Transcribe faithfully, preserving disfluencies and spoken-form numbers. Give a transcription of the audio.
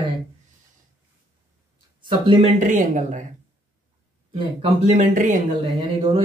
रहे, supplementary angle रहे, नहीं कंप्लीमेंट्री एंगल रहे, यानी दोनों।